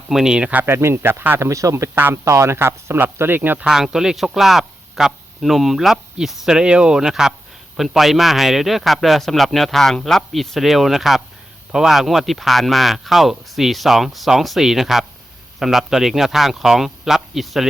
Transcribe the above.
มื้อนี้นะครับแอดมินจะพาท่านผู้ชมไปตามต่อนะครับสำหรับตัวเลขแนวทางตัวเลขโชคลาภกับหนุ่มลับอิสราเอลนะครับเพิ่นปล่อยมาให้เลยเด้อครับเด้อสำหรับแนวทางลับอิสราเอลนะครับเพราะว่างวดที่ผ่านมาเข้า 4224 นะครับ สำหรับตัวเลขแนวทางของลับอิสรา